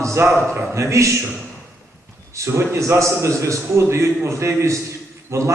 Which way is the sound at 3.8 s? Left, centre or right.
Right.